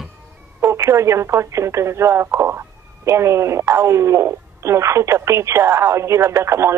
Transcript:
Ukiwa hujamposti mpenzi wako, yani au umefuta picha, hawajui labda kama.